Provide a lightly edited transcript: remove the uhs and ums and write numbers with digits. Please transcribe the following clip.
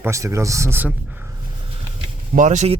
Başta biraz ısınsın. Maraş'a git.